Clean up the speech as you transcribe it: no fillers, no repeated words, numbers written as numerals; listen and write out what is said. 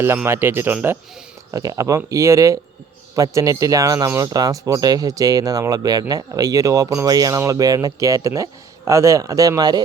എല്ലാം മാറ്റി വെച്ചിട്ടുണ്ട്. ഓക്കെ, അപ്പം ഈ ഒരു പച്ചനെറ്റിലാണ് നമ്മൾ ട്രാൻസ്പോർട്ടേഷൻ ചെയ്യുന്നത് നമ്മളെ ബേഡിനെ. അപ്പോൾ ഈ ഒരു ഓപ്പൺ വഴിയാണ് നമ്മൾ ബേഡിനെ കയറ്റുന്നത്. അതേമാതിരി.